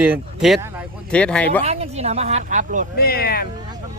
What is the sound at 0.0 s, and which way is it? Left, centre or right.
Speech, centre.